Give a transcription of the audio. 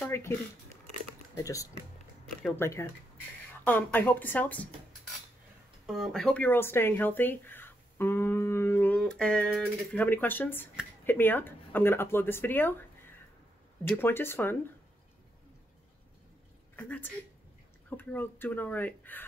Sorry, kitty. I just killed my cat. I hope this helps. I hope you're all staying healthy. And if you have any questions, hit me up. I'm going to upload this video. Dewpoint is fun. And that's it. Hope you're all doing all right.